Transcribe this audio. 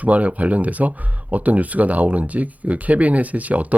주말에 관련돼서 어떤 뉴스가 나오는지, 그 케빈 해셋이 어떤